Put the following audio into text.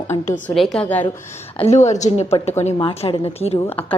అంటూ సురేఖ గారు అల్లు అర్జున్ని పట్టుకొని మాట్లాడిన తీరు అక్కడ.